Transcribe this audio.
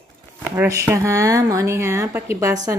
Russia ha, mao ni ha, pakibasa.